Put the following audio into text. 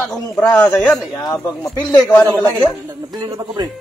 Akong braha sa yan, yabang mapili ka wala kalaki. Napili na ba ko, pre?